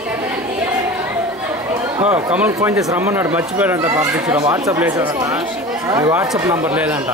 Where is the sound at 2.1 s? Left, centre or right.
Centre.